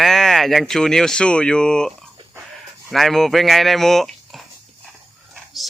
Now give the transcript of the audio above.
ยังชูนิ้วสู้อยู่ นายหมูเป็นไงนายหมู